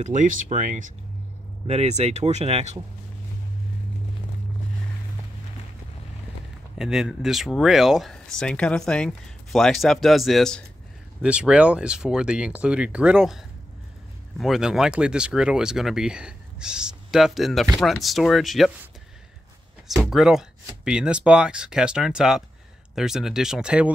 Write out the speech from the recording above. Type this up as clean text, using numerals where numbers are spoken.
With leaf springs, that is a torsion axle. And then this rail, same kind of thing. Flagstaff does this. This rail is for the included griddle. More than likely this griddle is going to be stuffed in the front storage. Yep. So griddle be in this box, cast iron top. There's an additional table.